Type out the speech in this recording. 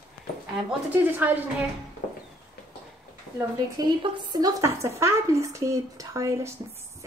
Oh, to do the toilet in here. Lovely clean. Look, love that's a fabulous clean toilet and